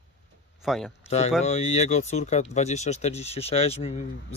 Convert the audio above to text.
Fajnie, super. Tak, no i jego córka 2046.